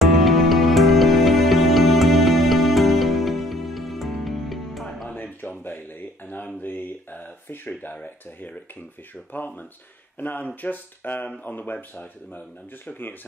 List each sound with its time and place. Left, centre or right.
0.0 s music: centre
5.1 s a sound: left
7.9 s speech: left